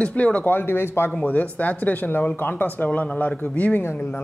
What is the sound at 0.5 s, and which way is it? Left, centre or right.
Speech, left.